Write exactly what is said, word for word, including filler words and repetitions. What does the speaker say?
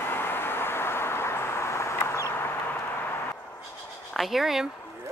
I hear him.